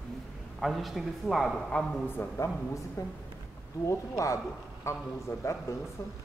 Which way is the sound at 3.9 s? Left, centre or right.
Left.